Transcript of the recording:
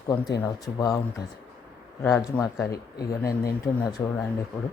కొని తినవచ్చు, బాగుంటుంది రాజ్మా కర్రీ. ఇక నేను తింటున్నా చూడండి ఇప్పుడు.